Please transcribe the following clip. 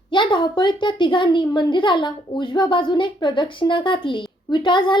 या धावपळीत त्या तिघांनी मंदिराला उजव्या बाजूने एक प्रदक्षिणा घातली. विटाळ झाला.